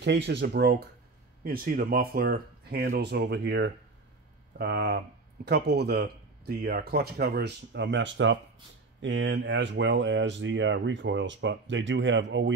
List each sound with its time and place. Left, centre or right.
0.0 s speech: right